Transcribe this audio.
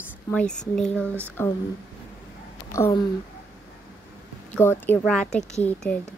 My snails got eradicated.